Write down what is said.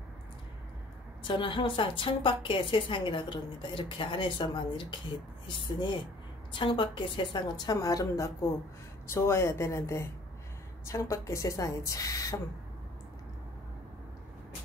저는 항상 창밖의 세상이라 그럽니다. 이렇게 안에서만 이렇게 있으니 창밖의 세상은 참 아름답고 좋아야 되는데 창밖의 세상이 참.